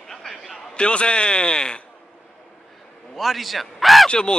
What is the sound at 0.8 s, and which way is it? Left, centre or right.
Speech, left.